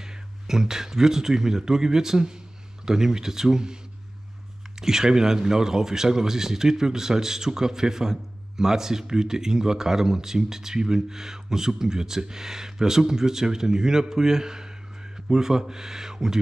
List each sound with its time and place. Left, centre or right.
0.0 s speech: centre
4.7 s speech: centre